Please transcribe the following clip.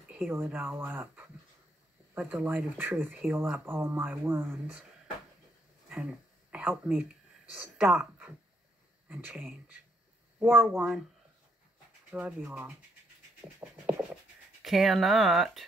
Heal it all up. Let the light of truth heal up all my wounds and help me stop and change. War one. I love you all. Cannot.